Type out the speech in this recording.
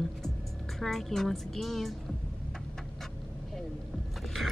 Cracking once again.